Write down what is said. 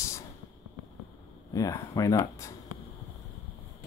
Yeah, why not?